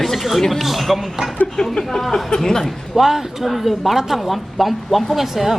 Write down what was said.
그냥 지가 먼저 장난. 와, 저는 이제 마라탕 완뽕했어요.